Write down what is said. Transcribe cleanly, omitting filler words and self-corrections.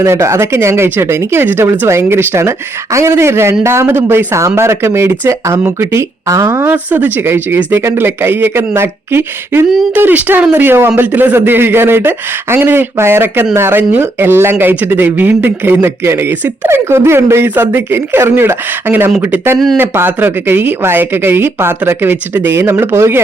കേട്ടോ. അതൊക്കെ ഞാൻ കഴിച്ചു കേട്ടോ. എനിക്ക് വെജിറ്റബിൾസ് ഭയങ്കര ഇഷ്ടമാണ്. അങ്ങനെ ദേ രണ്ടാമതും പോയി സാമ്പാറൊക്കെ മേടിച്ച് അമ്മുക്കുട്ടി ആസ്വദിച്ച് കഴിച്ചു. കേസ് ദേ കണ്ടില്ലേ, കൈയൊക്കെ നക്കി. എന്തൊരു ഇഷ്ടമാണെന്നറിയാവോ അമ്പലത്തിലെ സദ്യ കഴിക്കാനായിട്ട്. അങ്ങനെ വയറൊക്കെ നിറഞ്ഞു എല്ലാം കഴിച്ചിട്ട് ദേ വീണ്ടും കൈ നക്കുകയാണ് കേസ്. ഇത്രയും കൊതിയുണ്ടോ ഈ സദ്യക്ക്, എനിക്ക് അറിഞ്ഞൂടാ. അങ്ങനെ അമ്മുക്കുട്ടി തന്നെ പാത്രമൊക്കെ കഴുകി വായൊക്കെ കഴുകി പാത്രമൊക്കെ വെച്ചിട്ട് ദേ നമ്മൾ പോവുകയാണ്.